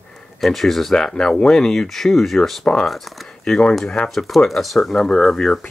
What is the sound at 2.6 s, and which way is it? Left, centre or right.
Speech, centre.